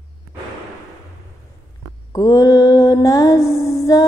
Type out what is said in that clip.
Kullu.